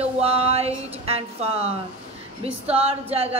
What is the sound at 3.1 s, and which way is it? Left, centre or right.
Speech, right.